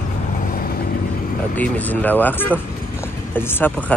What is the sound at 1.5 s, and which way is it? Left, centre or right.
Speech, centre.